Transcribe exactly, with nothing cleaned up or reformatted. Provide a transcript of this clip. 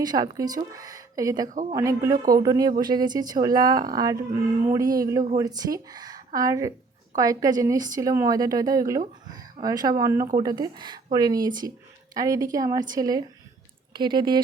সব কিছু। এই যে দেখো, অনেকগুলো কৌটো নিয়ে বসে গেছি, ছোলা আর মুড়ি এগুলো ভরছি। আর কয়েকটা জিনিস ছিল, ময়দা টয়দা, এগুলো সব অন্য কৌটোতে ভরে নিয়েছি। আর এদিকে আমার ছেলে খেটে দিয়ে।